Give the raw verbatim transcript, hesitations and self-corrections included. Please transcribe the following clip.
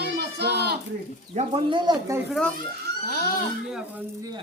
बापरे. या बनलेल्या आहेत का इकडं?